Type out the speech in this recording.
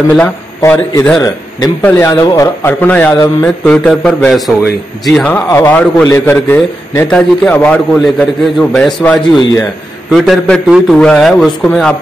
मिला और इधर डिंपल यादव और अर्पणा यादव में ट्विटर पर बहस हो गई। जी हां, अवार्ड को लेकर के, नेताजी के अवार्ड को लेकर के जो बहसबाजी हुई है, ट्विटर पे ट्वीट हुआ है, उसको मैं।